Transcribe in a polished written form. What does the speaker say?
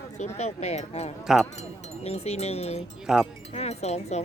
098ค่ะ ครับ 141 ครับ 522